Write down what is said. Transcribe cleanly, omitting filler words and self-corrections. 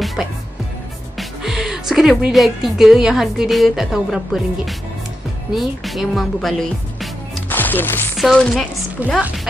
Empat. So kena beli lagi tiga yang harga dia tak tahu berapa ringgit. Ni memang berbaloi. Okay, so next pula.